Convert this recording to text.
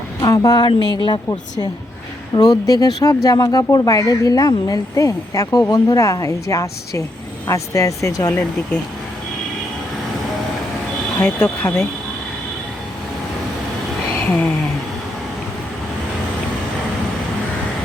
আবার মেঘলা করছে, রোদ দেখে সব জামা কাপড় বাইরে দিলাম মেলতে। দেখো বন্ধুরা, এই যে আসছে আস্তে আস্তে জলের দিকে, হয়তো খাবে। হ্যাঁ।